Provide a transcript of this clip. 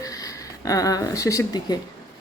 শেষের দিকে।